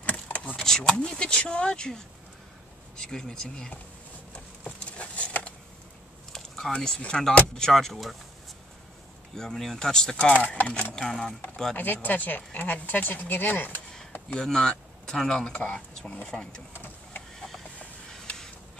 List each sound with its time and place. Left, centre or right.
0.0 s power windows: left
0.7 s speech: centre
4.3 s patter: centre
6.3 s speech: centre
9.3 s speech: centre
10.1 s speech: left
10.7 s speech: centre
11.7 s speech: left
14.3 s speech: centre
16.7 s printer: left
17.7 s a sound: centre